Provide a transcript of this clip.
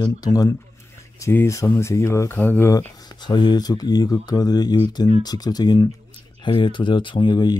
동안 제3세계와 각 사회 즉 이 국가들에 유입된 직접적인 해외 투자 총액의.